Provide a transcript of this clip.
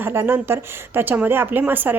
झाल्यानंतर त्याच्यामध्ये आपले मसाले.